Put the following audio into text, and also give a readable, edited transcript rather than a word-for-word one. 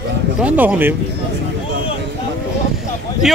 Então é novo mesmo. E